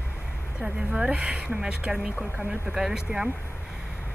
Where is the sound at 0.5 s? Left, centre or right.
Centre.